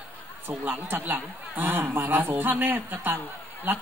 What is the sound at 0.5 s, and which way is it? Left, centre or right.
Speech, right.